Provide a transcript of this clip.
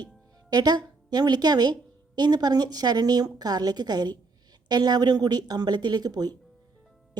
ഏട്ടാ ഞാൻ വിളിക്കാവേ എന്ന് പറഞ്ഞ് ശരണ്യയും കാറിലേക്ക് കയറി. എല്ലാവരും കൂടി അമ്പലത്തിലേക്ക് പോയി.